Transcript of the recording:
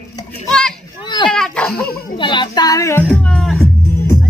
Lam tas li.